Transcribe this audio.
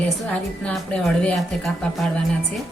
લેશું. આ રીતના આપણે હળવે હાથે કાપા પાડવાના છે.